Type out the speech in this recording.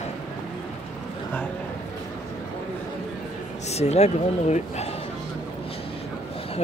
Ouais. C'est la grande rue.